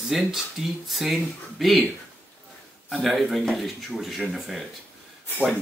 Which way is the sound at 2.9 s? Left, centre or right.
Centre.